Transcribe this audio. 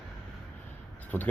Spotkałem